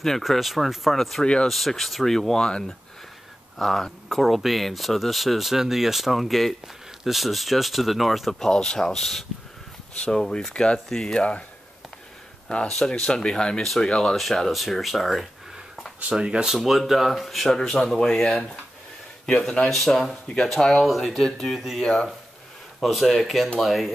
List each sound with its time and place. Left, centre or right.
0.2 s speech: centre
1.2 s speech: centre
1.5 s speech: centre; by 10.8 s left
10.9 s speech: centre
11.1 s speech: left
12.4 s speech: centre
13.6 s speech: centre
16.0 s speech: right
16.6 s speech: centre
19.7 s speech: centre
20.8 s speech: centre
21.8 s speech: centre